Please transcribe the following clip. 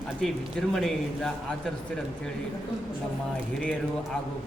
ಅತಿ ವಿಜೃಂಭಣೆಯಿಂದ ಆಚರಿಸ್ತೀರಂಥೇಳಿ ನಮ್ಮ ಹಿರಿಯರು ಹಾಗೂ.